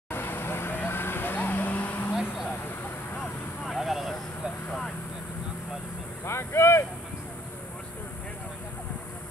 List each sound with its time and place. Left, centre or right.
0.1 s vehicle: left
3.2 s vehicle: centre
4.6 s vehicle: centre
6.2 s a sound: left